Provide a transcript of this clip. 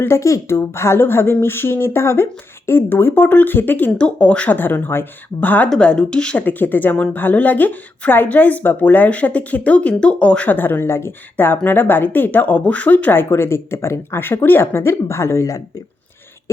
পটলটাকে একটু ভালোভাবে মিশিয়ে নিতে হবে। এই দই পটল খেতে কিন্তু অসাধারণ হয়। ভাত বা রুটির সাথে খেতে যেমন ভালো লাগে, ফ্রাইড রাইস বা পোলাওয়ের সাথে খেতেও কিন্তু অসাধারণ লাগে। তা আপনারা বাড়িতে এটা অবশ্যই ট্রাই করে দেখতে পারেন। আশা করি আপনাদের ভালোই লাগবে।